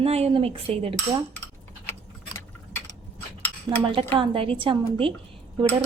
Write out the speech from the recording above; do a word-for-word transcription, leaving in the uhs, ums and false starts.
നന്നായി ഒന്ന് മിക്സ് ചെയ്തെടുക്കുക. നമ്മളുടെ കാന്താരി ചമ്മന്തി ഇവിടെ.